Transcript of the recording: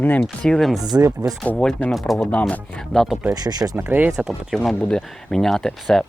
Одним цілим з високовольтними проводами. Да, тобто, якщо щось накриється, то потрібно буде міняти все.